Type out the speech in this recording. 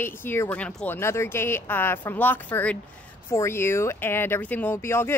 Here, we're gonna pull another gate from Lockeford for you, and everything will be all good.